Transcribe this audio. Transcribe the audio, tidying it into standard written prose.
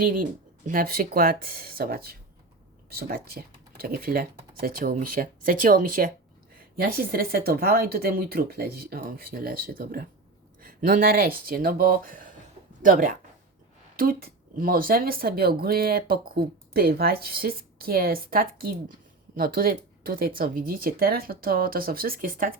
Na przykład, zobacz, zobaczcie, czekaj chwilę, zacięło mi się, zacięło mi się. Ja się zresetowałem i tutaj mój trup leży. O, już nie leży, dobra. No nareszcie, no bo, dobra, tu możemy sobie ogólnie pokupywać wszystkie statki, no tutaj co widzicie teraz, no to są wszystkie statki.